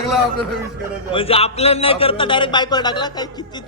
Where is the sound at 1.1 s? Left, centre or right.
Left.